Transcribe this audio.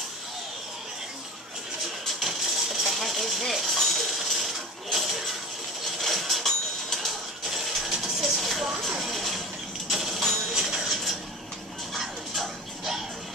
What the heck is this? This is fun.